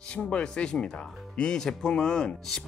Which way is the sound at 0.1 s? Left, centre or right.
Centre.